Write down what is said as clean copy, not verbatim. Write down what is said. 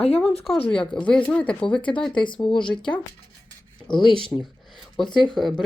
А я вам скажу, як, ви знаєте, повикидайте із свого життя лишніх оцих.